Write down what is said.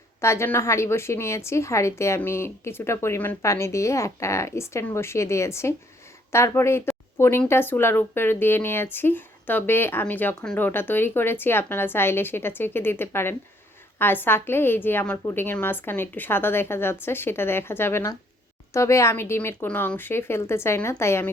তার জন্য হাঁড়ি বসিয়ে নিয়েছি। হাঁড়িতে আমি কিছুটা পরিমাণ পানি দিয়ে একটা স্ট্যান্ড বসিয়ে দিয়েছি। তারপরে এই তো পুডিংটা চুলার উপর দিয়ে নিয়েছি। তবে আমি যখন ডোটা তৈরি করেছি, আপনারা চাইলে সেটা চেখে দিতে পারেন। আর সাকলে এই যে আমার পুডিংয়ের মাঝখানে একটু সাদা দেখা যাচ্ছে, সেটা দেখা যাবে না। তবে আমি ডিমের কোনো অংশেই ফেলতে চাই না, তাই আমি